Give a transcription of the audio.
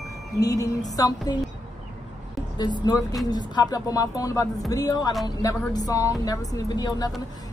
Needing something. This notification just popped up on my phone about this video. I don't never heard the song, never seen the video, nothing.